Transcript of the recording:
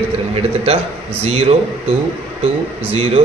எடுத்துருங்க. எடுத்துட்டா 0 2 2 0.